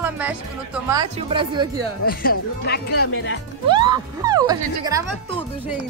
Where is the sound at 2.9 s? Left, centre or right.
Left.